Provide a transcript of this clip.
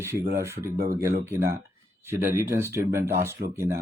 সেগুলো সঠিকভাবে গেল কিনা, সেটা রিটার্ন স্টেটমেন্ট আসলো কিনা।